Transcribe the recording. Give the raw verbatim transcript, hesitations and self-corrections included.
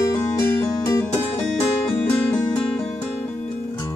(no speech)